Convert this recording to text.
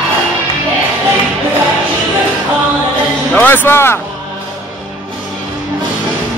Давай, Слава!